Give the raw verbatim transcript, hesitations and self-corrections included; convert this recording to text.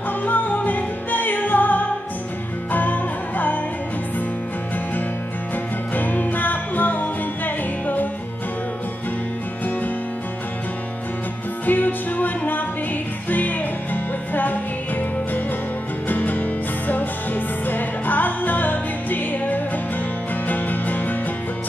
A moment they locked eyes, and in that moment they both knew the future would not be clear without you. So she said, I love you, dear.